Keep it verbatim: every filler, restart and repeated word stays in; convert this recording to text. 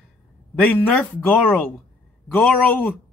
They nerfed Goro. Goro.